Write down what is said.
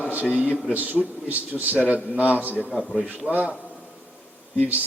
Її присутністю серед нас, яка пройшла.